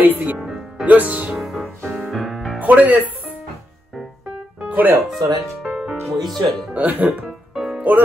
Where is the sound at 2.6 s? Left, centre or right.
Right.